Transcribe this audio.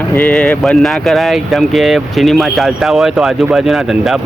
એ બંધ ના કરાય, કેમ કે સિનેમા ચાલતા હોય તો આજુબાજુના ધંધા.